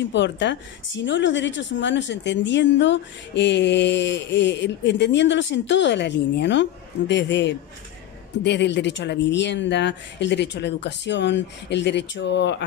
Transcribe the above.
Importa, sino los derechos humanos entendiéndolos en toda la línea, ¿no? Desde el derecho a la vivienda, el derecho a la educación, el derecho